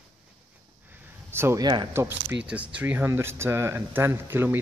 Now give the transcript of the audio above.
So yeah, top speed is 310 km.